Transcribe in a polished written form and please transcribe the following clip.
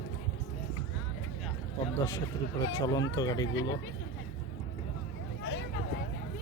পদ্মা সেতুর উপরে চলন্ত গাড়িগুলো।